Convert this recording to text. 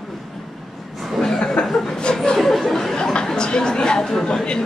Change the ad to.